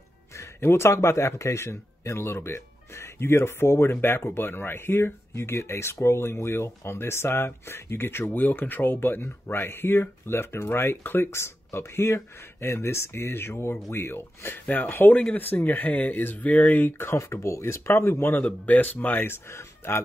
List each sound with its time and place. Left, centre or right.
0.6 s speech: left
17.1 s speech: left
18.4 s speech: left